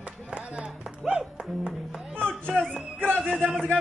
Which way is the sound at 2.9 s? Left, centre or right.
Right.